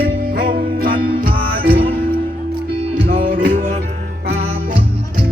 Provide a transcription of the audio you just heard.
ของบรรพชน เรารวมป่าบน